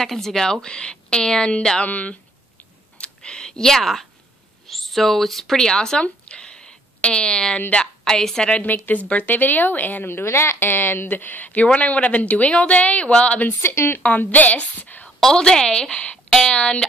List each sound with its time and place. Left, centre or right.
0.0 s a woman's voice: centre
1.9 s speech: left
3.0 s computer keyboard: left
3.7 s a woman's voice: centre
6.0 s a sound: left
8.0 s a woman's voice: centre
8.7 s speech: left
13.6 s a woman's voice: left
14.0 s speech: left
15.3 s speech: left
16.3 s a sound: centre
16.5 s speech: left